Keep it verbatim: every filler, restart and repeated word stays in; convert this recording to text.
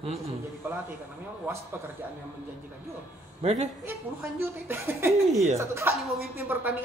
Khusus menjadi pelatih karena memang wasit pekerjaan yang menjanjikan juga. Beda. Eh, puluhan juta itu. Iya. Satu kali memimpin pertandingan.